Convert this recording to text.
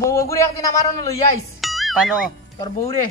বউ ওগুরে একদিন আমার অনো লইয়া আইস। কানো? তোর বউরে।